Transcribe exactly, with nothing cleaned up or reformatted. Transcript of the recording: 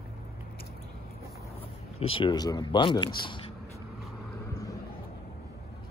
This year is an abundance.